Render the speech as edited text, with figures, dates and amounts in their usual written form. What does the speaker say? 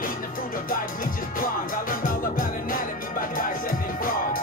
Eating the fruit of thy bleachest blondes. I learned all about anatomy by dissecting frogs.